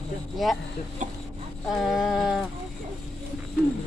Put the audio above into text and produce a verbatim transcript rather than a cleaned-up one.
Ya. Eh.